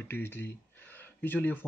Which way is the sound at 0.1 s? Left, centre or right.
Left.